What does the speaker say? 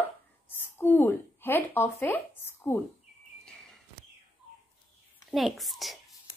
School, head of a school. Next.